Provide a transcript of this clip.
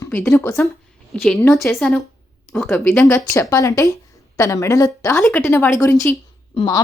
మిథున కోసం ఎన్నో చేశాను. ఒక విధంగా చెప్పాలంటే తన మెడలో తాళి కట్టిన వాడి గురించి మా.